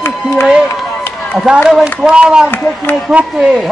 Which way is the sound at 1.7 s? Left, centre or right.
Centre.